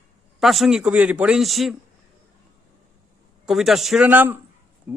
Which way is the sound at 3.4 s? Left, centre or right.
Centre.